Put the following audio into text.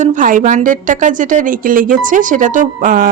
500 টাকা যেটা লেগেছে সেটা তো।